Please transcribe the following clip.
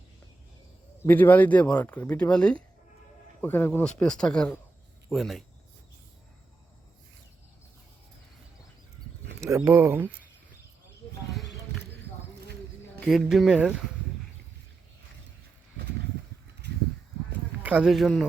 বিটি বালি দিয়ে ভরাট করে। বিটি বালি ওখানে কোনো স্পেস থাকার ওয়ে নাই। এবং গেট বিমের কাজের জন্য।